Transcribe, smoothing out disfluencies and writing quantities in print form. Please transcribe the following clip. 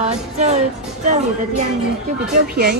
这里的店就比较便宜。